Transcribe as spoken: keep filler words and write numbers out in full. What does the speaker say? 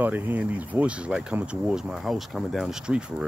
Started hearing these voices like coming towards my house, coming down the street for real.